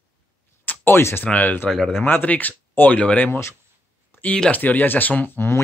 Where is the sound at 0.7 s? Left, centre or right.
Left.